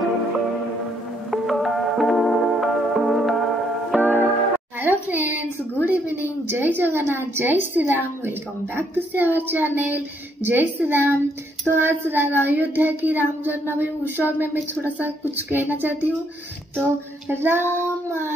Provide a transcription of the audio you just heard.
Hello friends, good evening, जय जगन्नाथ, जय Shri Ram. Welcome back to our channel, जय श्री राम। तो आज अयोध्या की राम जन्मभूमि उत्सव में मैं थोड़ा सा कुछ कहना चाहती हूँ। तो राम।